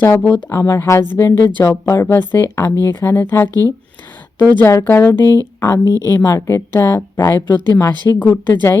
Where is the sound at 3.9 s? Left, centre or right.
Left.